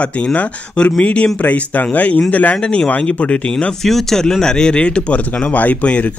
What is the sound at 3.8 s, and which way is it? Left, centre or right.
Speech, centre.